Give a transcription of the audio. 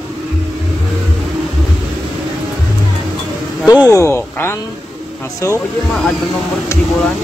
Tuh kan masuk. Oh iya mah ada nomor di bolanya.